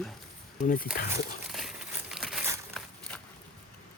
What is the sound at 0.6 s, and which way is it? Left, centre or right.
Speech, left.